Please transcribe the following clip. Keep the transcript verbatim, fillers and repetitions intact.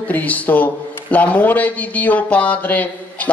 Cristo, l'amore di Dio Padre,